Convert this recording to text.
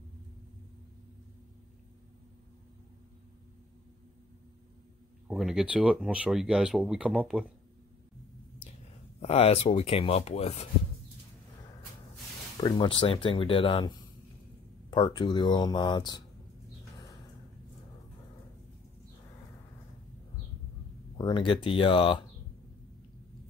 We're going to get to it and we'll show you guys what we come up with. That's what we came up with. Pretty much same thing we did on part 2 of the oil mods. We're going to get the